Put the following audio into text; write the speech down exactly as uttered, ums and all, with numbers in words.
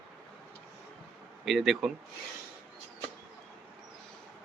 এই যে দেখুন।